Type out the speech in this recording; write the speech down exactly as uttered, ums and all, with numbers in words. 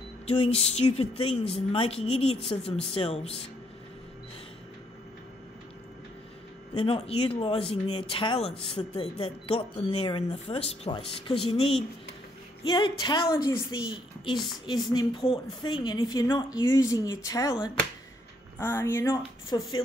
Doing stupid things and making idiots of themselves. They're not utilising their talents that, that, that got them there in the first place. 'Cause you need, you know, talent is the is, is an important thing, and if you're not using your talent, um, you're not fulfilling.